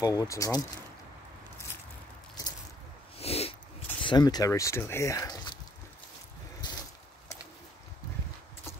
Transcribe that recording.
Boards are on. Cemetery's still here.